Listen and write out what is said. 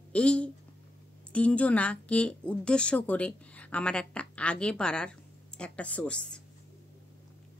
এই তিনজনাকে উদ্দেশ্য করে আমার একটা আগে বাড়ার একটা সোর্স।